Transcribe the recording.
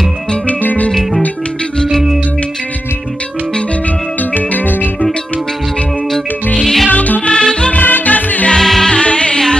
Iyo kuma kuma kasi la.